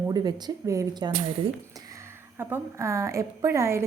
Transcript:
മൂടി വെച്ച് വേവിക്കാമെന്ന് കരുതി. അപ്പം എപ്പോഴായാലും.